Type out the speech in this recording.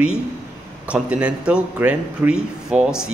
Continental Grand Prix 4